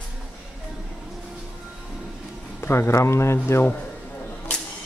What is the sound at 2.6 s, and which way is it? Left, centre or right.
Speech, left.